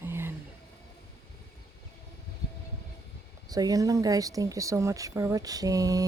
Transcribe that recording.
Ayan. So, yun lang guys. Thank you so much for watching.